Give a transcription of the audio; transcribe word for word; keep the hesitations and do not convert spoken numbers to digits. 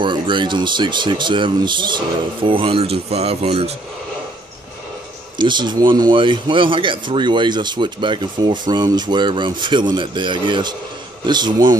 Upgrades on the six six sevens, uh, four hundreds, and five hundreds. This is one way. Well, I got three ways I switch back and forth from. It's whatever I'm feeling that day, I guess. This is one.